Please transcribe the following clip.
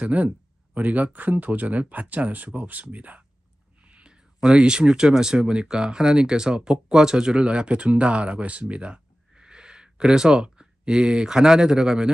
우리가 큰 도전을 받지 않을 수가 없습니다. 오늘 26절 말씀을 보니까 하나님께서 복과 저주를 너희 앞에 둔다라고 했습니다. 그래서 이 가나안에 들어가면은